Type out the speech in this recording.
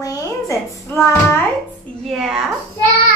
And slides, yeah.